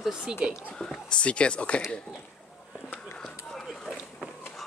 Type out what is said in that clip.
The Sea Gate. Sea Gate, OK。